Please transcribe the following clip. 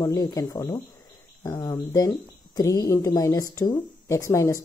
Only you can follow. Then 3 into minus 2 x minus.